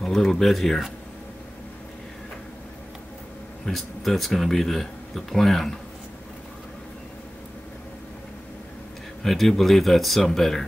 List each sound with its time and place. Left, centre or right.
0.0 s speech: centre
3.6 s speech: centre
9.2 s speech: centre